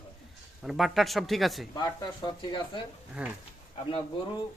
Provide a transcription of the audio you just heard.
মানে বাটটাট সব ঠিক আছে? বাটটা সব ঠিক আছে। হ্যাঁ। আপনার গরু।